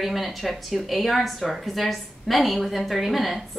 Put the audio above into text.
30-minute trip to a yarn store, because there's many within 30 minutes.